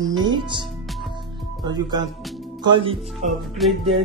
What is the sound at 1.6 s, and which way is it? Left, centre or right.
Speech, centre.